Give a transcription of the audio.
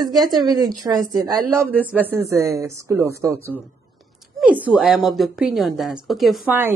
It's getting really interesting. I love this person's school of thought too. Me too, I am of the opinion that, okay, fine.